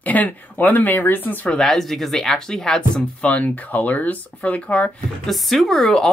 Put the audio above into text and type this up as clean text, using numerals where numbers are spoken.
And one of the main reasons for that is because they actually had some fun colors for the car. The Subaru